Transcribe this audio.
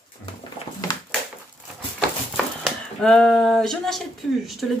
Je n'achète plus, je te l'ai